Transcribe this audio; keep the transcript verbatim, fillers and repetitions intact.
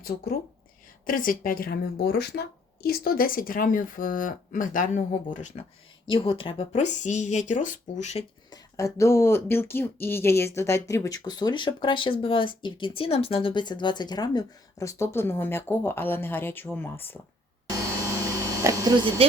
Цукру, тридцять п'ять грамів борошна і сто десять грамів мигдального борошна. Його треба просіяти, розпушити. До білків і яєць додати дрібочку солі, щоб краще збивалось, і в кінці нам знадобиться двадцять грамів розтопленого м'якого, але не гарячого масла. Так, друзі,